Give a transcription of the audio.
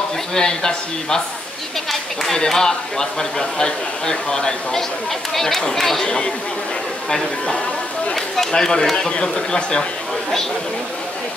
実演いたします。よければお集まりください。早く買わないとお客さん増えましたよ。大丈夫ですか？ライバル続々と来ましたよ。